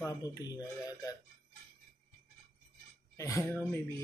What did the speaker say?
Probably, you know, that I don't know, maybe.